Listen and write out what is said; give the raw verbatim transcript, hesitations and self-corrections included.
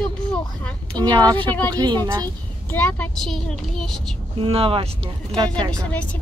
Brzucha. I miała przepuklinę. Zlapać i gryźć. No właśnie, dlatego. Sobie.